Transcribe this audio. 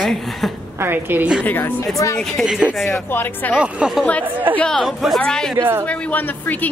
All right, Katie. Hey guys, it's me, Katie DeFeo. Aquatic Center. Oh. Let's go. All right, this is where we won the freaking